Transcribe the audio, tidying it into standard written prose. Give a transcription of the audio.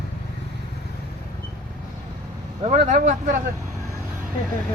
बरोबर, धरा हात जरासं.